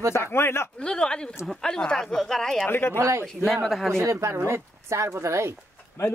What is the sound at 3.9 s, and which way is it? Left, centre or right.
Speech, right.